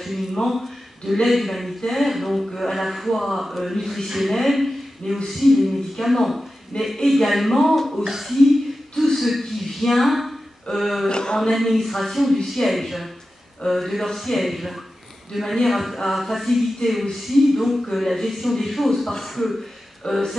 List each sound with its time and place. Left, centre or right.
0.0 s speech: centre
6.7 s speech: centre
7.1 s speech: centre
8.0 s speech: centre
8.9 s a sound: centre
11.1 s a sound: left
11.5 s speech: centre
20.1 s speech: centre